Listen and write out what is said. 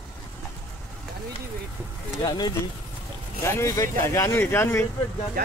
Janhvi ji wait. Janhvi ji, Janhvi wait, Janhvi, Janhvi.